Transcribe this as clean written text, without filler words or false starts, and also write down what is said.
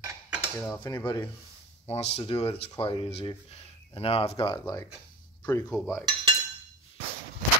You know, if anybody wants to do it, it's quite easy. And now I've got like pretty cool bike.